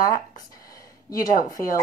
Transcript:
You don't feel